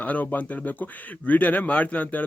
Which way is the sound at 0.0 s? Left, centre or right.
Left.